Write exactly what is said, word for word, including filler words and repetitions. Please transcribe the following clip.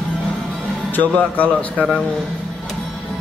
Coba kalau sekarang.